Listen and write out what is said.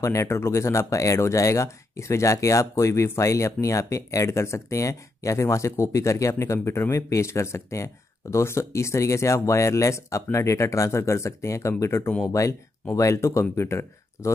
Network location आपका add हो जाएगा। इस पर जाके आप कोई भी फाइल अपनी यहाँ पे ऐड कर सकते हैं या फिर वहाँ से कॉपी करके अपने कंप्यूटर में पेस्ट कर सकते हैं। तो दोस्तों इस तरीके से आप वायरलेस अपना डेटा ट्रांसफ़र कर सकते हैं computer to mobile, mobile to computer. तो